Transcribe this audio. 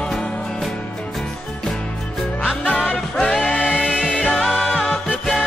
I'm not afraid of the devil.